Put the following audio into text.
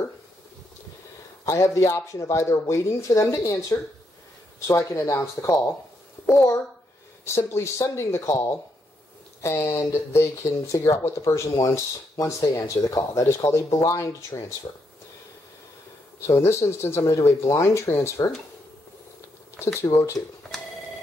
I have the option of either waiting for them to answer so I can announce the call, or simply sending the call and they can figure out what the person wants once they answer the call. That is called a blind transfer. So in this instance, I'm going to do a blind transfer to 202.